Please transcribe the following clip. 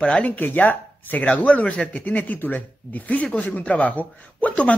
Para alguien que ya se gradúa de la universidad, que tiene título, es difícil conseguir un trabajo, ¿cuánto más